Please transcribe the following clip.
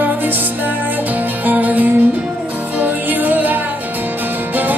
This life, are you running for your life?